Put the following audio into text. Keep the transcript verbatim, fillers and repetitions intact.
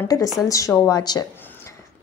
வந்துட்டு results show ஆச்சு.